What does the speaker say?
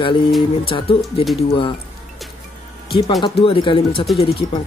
Kali min 1 jadi 2. Q pangkat 2 dikali min 1 jadi Q pangkat.